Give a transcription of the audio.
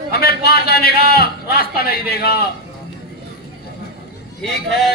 हमें पार जाने का रास्ता नहीं देगा। ठीक है।